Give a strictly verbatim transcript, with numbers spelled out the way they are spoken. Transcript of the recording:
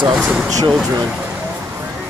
Out to the children.